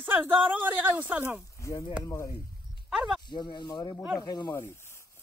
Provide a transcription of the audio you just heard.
Message ضروري غيوصلهم. جميع المغرب. أربعة. جميع المغرب وداخل المغرب.